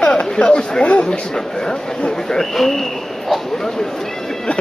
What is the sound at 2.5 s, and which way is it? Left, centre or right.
Speech, centre.